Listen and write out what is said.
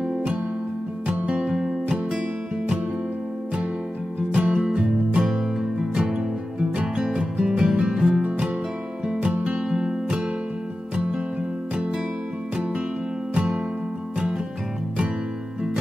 (no speech)